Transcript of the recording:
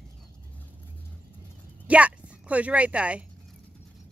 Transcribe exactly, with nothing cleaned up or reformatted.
Yes. Close your right thigh.